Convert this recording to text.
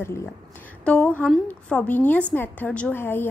लिया। तो हम फ्रोबीनियस मेथड जो है।